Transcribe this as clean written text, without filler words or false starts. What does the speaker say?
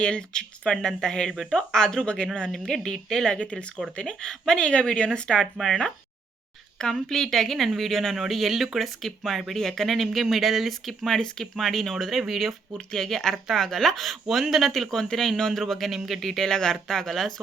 Chit fund ಅಂತ ಹೇಳಿಬಿಟ್ಟು ಅದ್ರ ಬಗ್ಗೆನೂ ನಾನು ನಿಮಗೆ ಡೀಟೇಲ್ ಆಗಿ ತಿಳಿಸ್ಕೊಡ್ತೀನಿ. ಬನ್ನಿ, ಈಗ ವಿಡಿಯೋನ ಸ್ಟಾರ್ಟ್ ಮಾಡೋಣ. ಕಂಪ್ಲೀಟಾಗಿ ನನ್ನ ವೀಡಿಯೋನ ನೋಡಿ, ಎಲ್ಲೂ ಕೂಡ ಸ್ಕಿಪ್ ಮಾಡಬೇಡಿ. ಯಾಕಂದರೆ ನಿಮಗೆ ಮಿಡಲಲ್ಲಿ ಸ್ಕಿಪ್ ಮಾಡಿ ಸ್ಕಿಪ್ ಮಾಡಿ ನೋಡಿದ್ರೆ ವೀಡಿಯೋ ಪೂರ್ತಿಯಾಗಿ ಅರ್ಥ ಆಗಲ್ಲ. ಒಂದನ್ನು ತಿಳ್ಕೊತೀರ, ಇನ್ನೊಂದ್ರ ಬಗ್ಗೆ ನಿಮಗೆ ಡೀಟೇಲಾಗಿ ಅರ್ಥ ಆಗಲ್ಲ. ಸೊ.